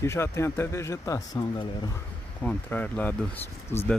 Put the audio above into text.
E já tem até vegetação, galera. Ao contrário lá dos